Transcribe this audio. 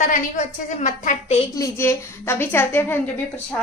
रानी को अच्छे से मत्था टेक लीजिए। तभी चलते हैं फ्रेंड, जो भी प्रसाद।